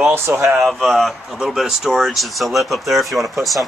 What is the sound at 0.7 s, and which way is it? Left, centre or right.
Speech, centre.